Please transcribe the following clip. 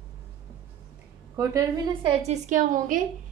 कोटर्मिनस edges क्या होंगे?